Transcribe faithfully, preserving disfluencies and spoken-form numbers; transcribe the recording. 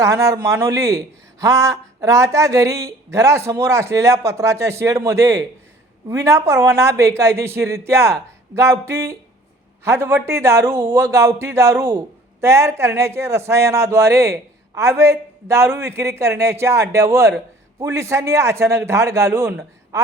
राहणार मानोली हा राहत्या घरी घरासमोर असलेल्या पत्राच्या शेडमध्ये विनापरवाना बेकायदेशीररित्या गावठी हातभट्टी दारू व गावठी दारू तयार करण्याचे रसायनाद्वारे अवैध दारू विक्री करण्याच्या अड्ड्यावर पोलिसांनी अचानक धाड घालून.